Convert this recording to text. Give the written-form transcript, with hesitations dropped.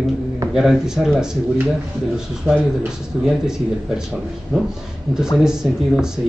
garantizar la seguridad de los usuarios, de los estudiantes y del personal, ¿no? Entonces, en ese sentido se